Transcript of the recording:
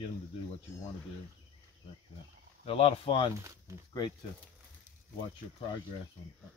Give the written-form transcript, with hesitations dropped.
Get them to do what you want to do. But they're a lot of fun. It's great to watch your progress on.